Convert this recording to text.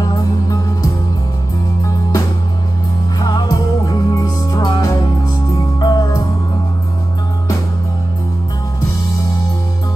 How he strides the earth.